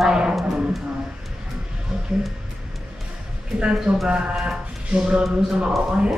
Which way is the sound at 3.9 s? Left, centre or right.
Centre.